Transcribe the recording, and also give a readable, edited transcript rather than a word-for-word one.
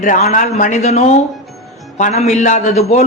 ஆனால் மனிதனோ பணம் இல்லாதது போல்.